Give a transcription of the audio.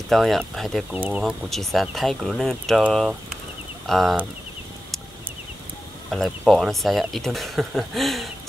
Tau yom, hais tias kuv tsis xav thaij kuv lub neej rau lawv pom no xav yom, ib tug.